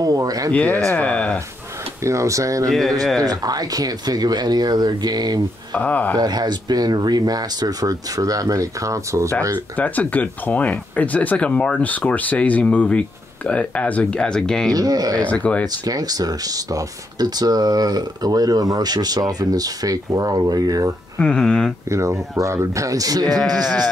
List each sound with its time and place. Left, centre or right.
0.0 s speech: right
0.5 s speech: centre
2.0 s speech: right
3.0 s speech: centre
3.3 s speech: right
5.7 s speech: centre
6.1 s speech: right
9.8 s speech: left
14.7 s speech: right
15.2 s speech: centre
15.8 s speech: right
21.2 s speech: centre
21.9 s speech: right